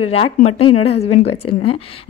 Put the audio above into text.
Rack மட்டும் என்னோடய ஹஸ்பண்ட்க்கு வச்சுருந்தேன்.